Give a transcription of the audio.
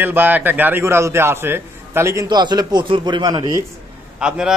বা একটা গাড়ি ঘোড়া যদি আসে তাহলে কিন্তু আসলে প্রচুর পরিমাণে রিস্ক। আপনারা।